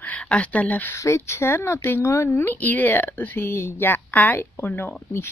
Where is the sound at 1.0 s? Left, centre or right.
Left.